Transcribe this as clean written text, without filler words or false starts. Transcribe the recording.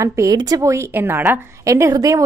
പേടിച്ചു പോയി എന്നാണ്. എന്റെ ഹൃദയം.